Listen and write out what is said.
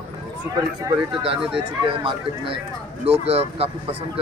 Super hit गाने दे चुके हैं मार्केट में, लोग काफ़ी पसंद।